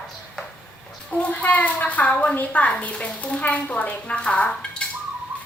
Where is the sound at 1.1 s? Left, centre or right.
Left.